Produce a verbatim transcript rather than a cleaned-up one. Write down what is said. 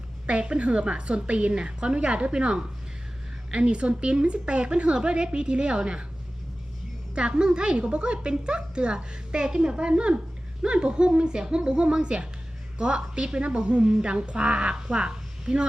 แตกเป็นเหือบอ่ะส่วนตีนน่ะขออนุญาตเด้อพี่น้อง อันนี้ส่วนตีนมันสิแตกเป็นเหือบเลยเด้ปีที่แล้วน่ะ จากเมืองไทยนี่ก็บ่เคยเป็นจักเทื่อแตกกันแบบว่านอนนอนผ้าห่มจังซี้ห่มผ้าห่มจังซี้ เกาะติดไว้นำผ้าห่มดังควากควากพี่น้อง